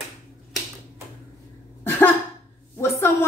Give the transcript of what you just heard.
Was someone